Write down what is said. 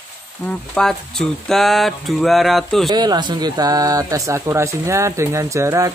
4.200.000. Oke, langsung kita tes akurasinya dengan jarak.